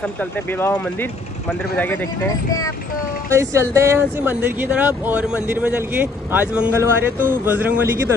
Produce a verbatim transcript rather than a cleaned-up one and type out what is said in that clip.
हम चलते हैं बेलबाबा मंदिर, मंदिर में जाके देखते हैं। आपको। तो इस चलते हैं यहाँ से मंदिर की तरफ और मंदिर में चल के आज मंगलवार है तो बजरंगबली की।